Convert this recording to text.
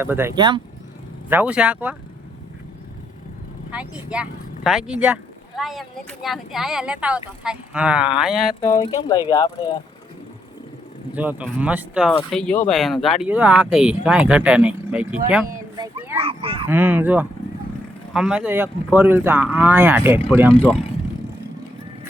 બધા કેમ જવું છે આંકવા? થાકી ગયા. થાકી ગયા. લાય એમ નથી, ન્યા સુધી અહીંયા લેતા હો તો થાય. હા, અહીંયા તો કેમ લાવી આપણે? જો તો મસ્ત થઈ ગયો ભાઈ. અને ગાડી જો આ કઈ કાંઈ ઘટે નહીં બાકી કેમ. બાકી એમ છે. જો અમે તો એક ફોર વ્હીલ તો અહીંયા ઠેઠ પડી આમ જો.